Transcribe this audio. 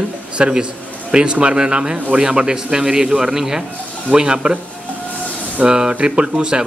Service, Prince Kumar मेरा नाम है। और यहाँ पर देख सकते हैं मेरी ये जो अर्निंग है वो यहाँ पर 2227।